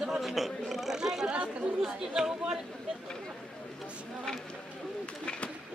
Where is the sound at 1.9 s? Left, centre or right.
Centre.